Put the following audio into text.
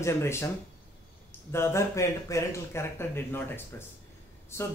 Generation, the other parental character did not express. So.